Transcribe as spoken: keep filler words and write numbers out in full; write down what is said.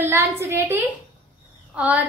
Lunch ready और।